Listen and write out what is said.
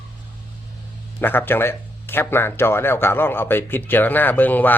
นะครับจังไดแคปหน้าจอแล้วก็ลองเอาไปพิจารณาเบิ่งว่า